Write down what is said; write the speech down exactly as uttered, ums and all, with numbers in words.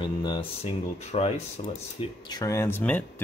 In the single trace, so let's hit transmit.